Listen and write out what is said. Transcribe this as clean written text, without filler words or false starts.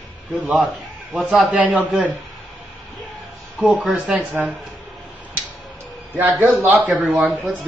Good luck. What's up, Daniel? Good. Cool, Chris. Thanks, man. Yeah, good luck, everyone. Let's do